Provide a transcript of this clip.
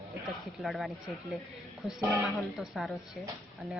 એક જ સીટ લડવાની છે, એટલે ખુશીનો માહોલ તો સારો છે અને.